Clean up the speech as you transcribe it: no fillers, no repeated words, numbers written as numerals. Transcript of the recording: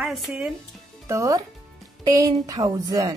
असेल तर 10,000.